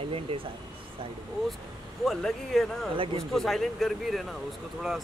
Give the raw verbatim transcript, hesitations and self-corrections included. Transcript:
Silent है side में, वो वो अलग ही है ना, उसको अलग गेम खेल रहा है। साइलेंट कर भी रहे ना, उसको थोड़ा।